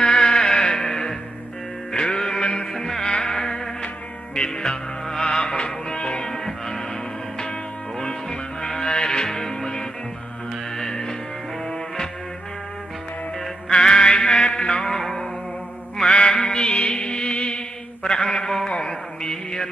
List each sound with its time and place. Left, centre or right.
0.0 s music: left
8.5 s a sound: left
9.0 s music: left
13.7 s music: left
14.9 s music: centre
16.3 s mantra: centre
16.5 s music: left
18.0 s a sound: left